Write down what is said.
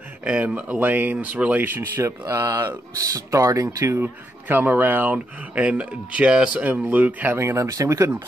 and Lane's relationship starting to come around, and Jess and Luke having an understanding. We couldn't